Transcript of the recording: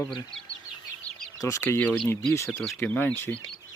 Добре. Трошки є одні більше, трошки менші.